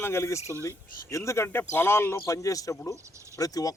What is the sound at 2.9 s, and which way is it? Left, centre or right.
Speech, right.